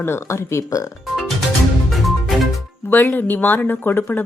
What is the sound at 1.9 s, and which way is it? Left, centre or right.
Music, centre.